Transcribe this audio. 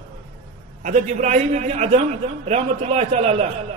حضرت ابراہیم ابن ادہم رحمۃ اللہ تعالیٰ علیہ۔